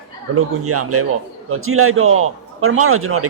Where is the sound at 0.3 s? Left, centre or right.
Right.